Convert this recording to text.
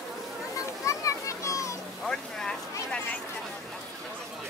On või? Tule näita mulle.